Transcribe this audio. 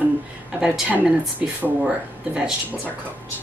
About 10 minutes before the vegetables are cooked.